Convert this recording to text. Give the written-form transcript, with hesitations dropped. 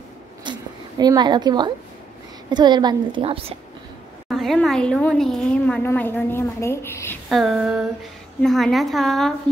मेरी माइलो की बॉल। मैं थोड़ी देर बाद मिलती हूँ आपसे। हमारे माइलो ने, मानो माइलो ने हमारे नहाना था।